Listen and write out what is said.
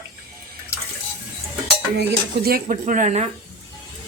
ಇವಾಗ ಇದು ಕುದಿಯಕ್ಕೆ ಬಿಟ್ಬಿಡೋಣ.